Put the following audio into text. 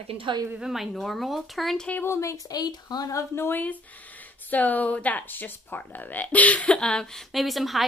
I can tell you even my normal turntable makes a ton of noise, so that's just part of it. Maybe some high